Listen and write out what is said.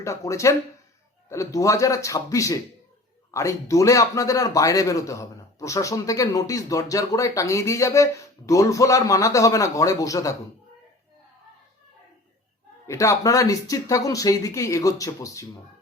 করেছেন, তাহলে 2026-এ আর এই দোলে আপনাদের আর বাইরে বেরোতে হবে না। প্রশাসন থেকে নোটিশ দরজার গোড়ায় টাঙিয়ে দিয়ে যাবে, দোলফোল আর মানাতে হবে না, ঘরে বসে থাকুন। এটা আপনারা নিশ্চিত থাকুন, সেই দিকেই এগোচ্ছে পশ্চিমবঙ্গ।